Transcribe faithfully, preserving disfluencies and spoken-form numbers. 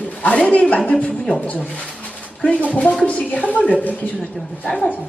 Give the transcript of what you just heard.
알엔에이를 만들 부분이 없죠. 그러니까 그만큼씩이 한 번 replication 할 때마다 짧아지는.